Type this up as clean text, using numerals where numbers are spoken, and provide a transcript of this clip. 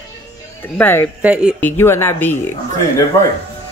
Babe, you are not big. I'm saying that's right.